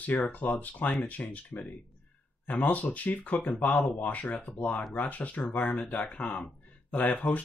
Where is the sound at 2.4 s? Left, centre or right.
Left.